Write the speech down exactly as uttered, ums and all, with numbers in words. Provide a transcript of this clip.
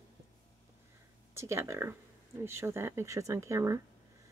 Together. Let me show that, make sure it's on camera.